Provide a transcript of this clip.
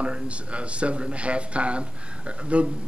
107 and a half times. The